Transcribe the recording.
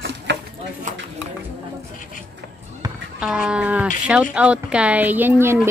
Shout out kay Yen Yen.